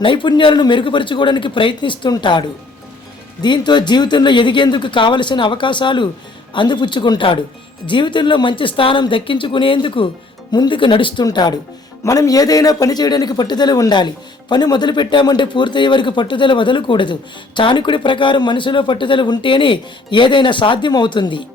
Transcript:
నైపుణ్యాలను మెరుగుపరుచుకోవడానికి ప్రయత్నిస్తుంటాడు. దీంతో జీవితంలో ఎదిగేందుకు కావలసిన అవకాశాలు అందిపుచ్చుకుంటాడు. జీవితంలో మంచి స్థానం దక్కించుకునేందుకు ముందుకు నడుస్తుంటాడు. మనం ఏదైనా పని చేయడానికి పట్టుదల ఉండాలి. పని మొదలు పెట్టామంటే పూర్తయ్యే వరకు పట్టుదల వదలకూడదు. చాణక్యుడి ప్రకారం మనసులో పట్టుదల ఉంటేనే ఏదైనా సాధ్యం అవుతుంది.